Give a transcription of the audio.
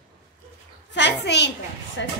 60.